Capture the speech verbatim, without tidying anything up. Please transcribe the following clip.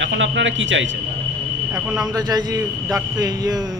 এখন আপনারা কি চাইছেন? এখন আমরা চাইছি ডাক্তার ইয়ে।